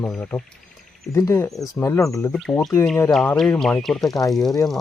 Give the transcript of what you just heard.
കേട്ടോ. ഇതിന്റെ സ്മെല്ലുണ്ടല്ലോ, ഇത് പൂത്ത് കഴിഞ്ഞാൽ ഒരു 6-7 മണിക്കൂറത്തേക്ക് ആ ഏരിയ.